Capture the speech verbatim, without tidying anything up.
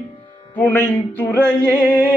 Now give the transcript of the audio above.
புனைந்துரையே.